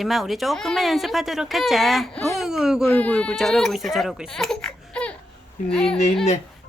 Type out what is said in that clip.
우리 조금만 연습하도록 하자. 어이구, 어이구, 어이구, 어이구, 잘하고 있어, 잘하고 있어. 힘내, 힘내, 힘내.